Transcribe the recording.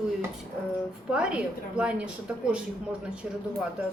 В парі, в плані, що також їх можна чередувати.